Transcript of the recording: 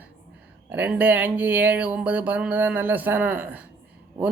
2, 5, 7, 9, 11 தான் நல்ல ஸ்தானம்.